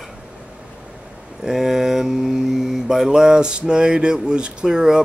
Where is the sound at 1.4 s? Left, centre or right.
Centre.